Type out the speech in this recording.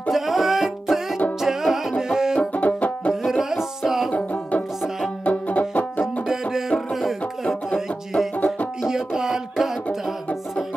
አንተን ትቻለሁ ረሳሁ እርሳኝ፣ እንደ ደረቀ ጠጅ እየጣልክ አታንሳኝ።